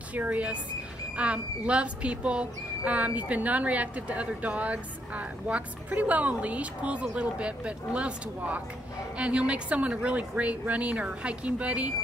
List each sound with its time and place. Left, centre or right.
0.1 s speech: right